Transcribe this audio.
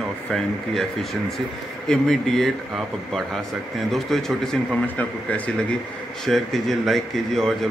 और फ़ैन की efficiency immediate आप बढ़ा सकते हैं। दोस्तों ये छोटी सी इन्फॉर्मेशन आपको कैसी लगी, शेयर कीजिए, लाइक कीजिए और ज़रूर।